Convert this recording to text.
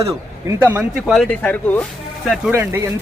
ఇంత మంచి క్వాలిటీ సరుకు సార్ చూడండి.